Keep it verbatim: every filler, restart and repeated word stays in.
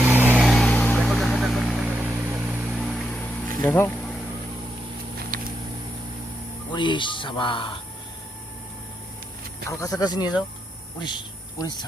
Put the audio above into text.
দেখো দেখো দেখো দেখো। ওরে সাবা, আরো কাছাকাছি নিয়ে যাও। ওরে ওরে।